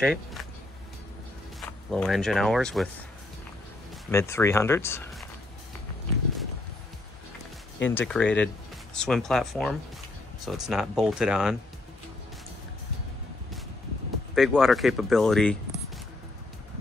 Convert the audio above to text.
Shape. Low engine hours with mid 300s. Integrated swim platform, so it's not bolted on. Big water capability.